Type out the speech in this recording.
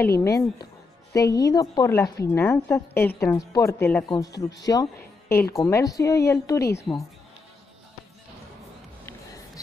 Alimento, seguido por las finanzas, el transporte, la construcción, el comercio y el turismo.